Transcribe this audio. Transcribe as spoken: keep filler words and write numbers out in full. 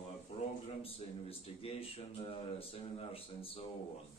Programs, investigation, uh, seminars, and so on.